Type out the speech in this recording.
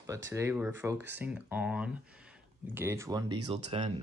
But today we're focusing on the Gage 1 Diesel 10.